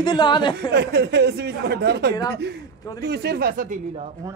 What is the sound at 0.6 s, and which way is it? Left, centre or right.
Speech, right.